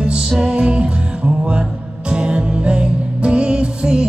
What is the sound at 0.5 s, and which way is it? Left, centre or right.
Music, right.